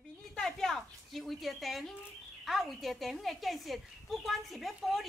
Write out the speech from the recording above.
民意代表是为著地方，啊，为著地方的建设，不管是欲保。